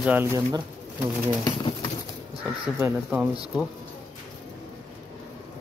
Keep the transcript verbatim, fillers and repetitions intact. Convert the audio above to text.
जाल के अंदर घुस गए। सबसे पहले तो हम इसको।